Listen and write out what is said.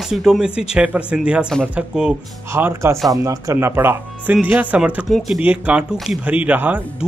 सीटों में से 6 पर सिंधिया समर्थक को हार का सामना करना पड़ा। सिंधिया समर्थकों के लिए कांटों की भरी राह।